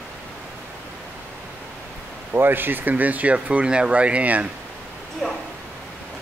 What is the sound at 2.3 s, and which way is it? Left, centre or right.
Speech, right.